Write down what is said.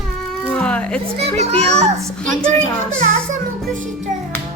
와, it's pre-built haunted house. 나서 먹고 싶잖아.